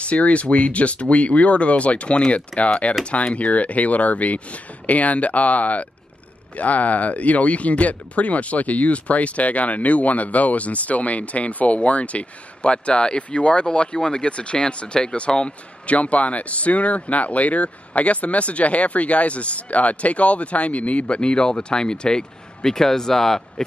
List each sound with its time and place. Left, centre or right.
0.0 s speech: left; by 23.4 s centre